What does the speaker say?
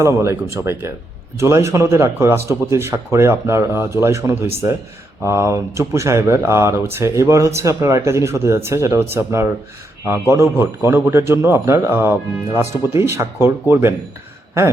আসসালামু আলাইকুম সবাইকে। জুলাই সনদের রাষ্ট্রপতির স্বাক্ষরে আপনার জুলাই সনদ হয়েছে চুপ্পু সাহেবের। আর হচ্ছে এবার হচ্ছে আপনার আরেকটা জিনিস হতে যাচ্ছে, সেটা হচ্ছে আপনার গণভোটের জন্য আপনার রাষ্ট্রপতি স্বাক্ষর করবেন। হ্যাঁ।